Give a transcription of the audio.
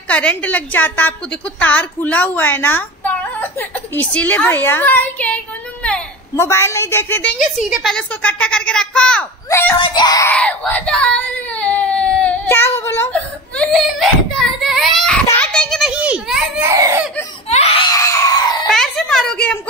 Current लग जाता आपको, देखो तार खुला हुआ है ना, इसीलिए भैया मोबाइल नहीं देखने देंगे, सीधे पहले उसको इकट्ठा करके रखो। क्या वो बोलो? डांटेंगे नहीं, पैर से मारोगे हमको।